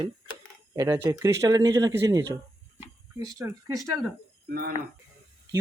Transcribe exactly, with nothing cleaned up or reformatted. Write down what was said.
এটা হচ্ছে ক্রিস্টালের নিয়েছো না কিসের নিয়েছো? ক্রিস্টাল, ক্রিস্টাল তো। না না।